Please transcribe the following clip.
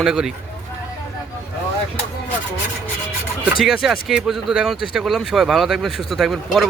মনে করি। তো ঠিক আছে, আজকে এই পর্যন্ত দেখানোর চেষ্টা করলাম। সবাই ভালো থাকবেন, সুস্থ থাকবেন। পরবর্তী।